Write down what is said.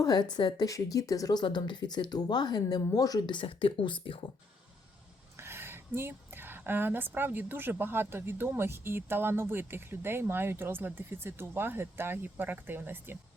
Друге – це те, що діти з розладом дефіциту уваги не можуть досягти успіху. Ні. Насправді дуже багато відомих і талановитих людей мають розлад дефіциту уваги та гіперактивності.